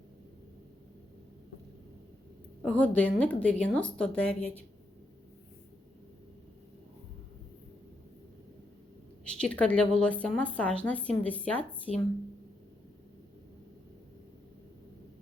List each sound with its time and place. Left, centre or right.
2.6 s speech: centre
9.2 s speech: centre
11.9 s speech: left